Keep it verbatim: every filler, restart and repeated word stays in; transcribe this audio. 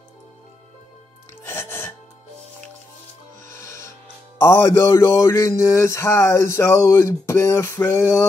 Although loneliness has always been afraid.